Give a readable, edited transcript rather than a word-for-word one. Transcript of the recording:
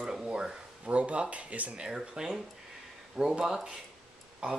At War. Roebuck is an airplane. Roebuck.